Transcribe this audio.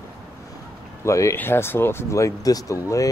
Like, it has like this, the